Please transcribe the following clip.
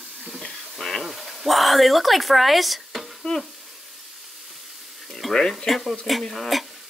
Wow. Wow, they look like fries. Right? Careful, it's going to be hot.